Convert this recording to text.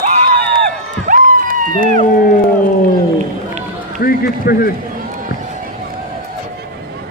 Goal. Free kick specialist.